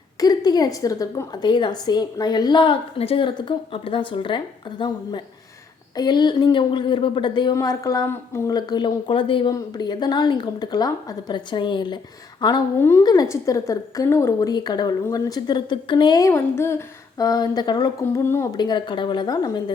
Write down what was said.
கிருத்திகை நட்சத்திரத்திற்கும் அதே தான் சேம். நான் எல்லா நட்சத்திரத்துக்கும் அப்படி தான் சொல்கிறேன், அதுதான் உண்மை. நீங்கள் உங்களுக்கு விருப்பப்பட்ட தெய்வமாக இருக்கலாம், உங்களுக்கு இல்லை உங்கள் குலதெய்வம், இப்படி எதனாலும் நீங்கள் கும்பிட்டுக்கலாம், அது பிரச்சனையே இல்லை. ஆனால் உங்கள் நட்சத்திரத்திற்குன்னு ஒரு உரிய கடவுள், உங்கள் நட்சத்திரத்துக்குன்னே வந்து இந்த கடவுளை கும்பிடணும் அப்படிங்கிற கடவுளை தான் நம்ம இந்த.